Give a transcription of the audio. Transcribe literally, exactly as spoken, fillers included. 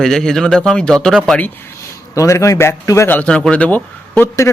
হয়ে যায়। সেই জন্য দেখো, আমি যতটা পারি তোমাদেরকে আমি back to back আলোচনা করে দেবো প্রত্যেকটা।